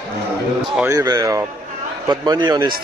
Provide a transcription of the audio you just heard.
So I have put money on his.